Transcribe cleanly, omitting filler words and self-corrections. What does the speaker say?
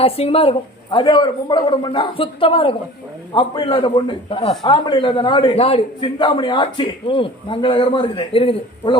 அசிங்கமா இருக்கும். அதே ஒரு பொம்பளை குடும்பம்னா சுத்தமா இருக்கும். அப்ப இல்லாத பொண்ணு, ஆம்பளை இல்லாத நாடு, நாடு. சிந்தாமணி ஆட்சி மங்களகரமா இருக்குது. இருக்குது. உள்ள.